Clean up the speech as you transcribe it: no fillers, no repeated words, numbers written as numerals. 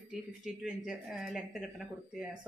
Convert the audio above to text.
50-52 inch length കിട്ടുന്ന കുർത്തി.